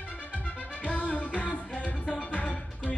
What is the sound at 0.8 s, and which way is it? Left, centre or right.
Music, left.